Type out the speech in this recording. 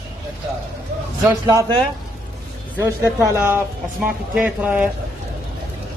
زوج 3، زوج 3000. اسماك التيترا.